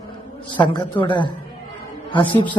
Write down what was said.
சங்கத்தோட Aseeb.